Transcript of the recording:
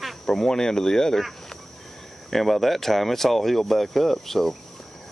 from one end to the other. And by that time, it's all healed back up. So.